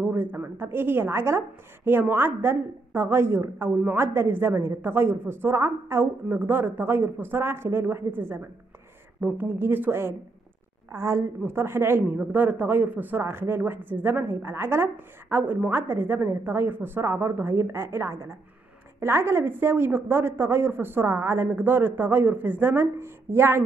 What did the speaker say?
مرور الزمن. طب إيه هي العجلة؟ هي معدل تغير أو المعدل الزمني للتغير في السرعة أو مقدار التغير في السرعة خلال وحدة الزمن. ممكن يجيلي سؤال على المصطلح العلمي، مقدار التغير في السرعة خلال وحدة الزمن هيبقى العجلة، أو المعدل الزمني للتغير في السرعة برضو هيبقى العجلة. العجلة بتساوي مقدار التغير في السرعة على مقدار التغير في الزمن، يعني.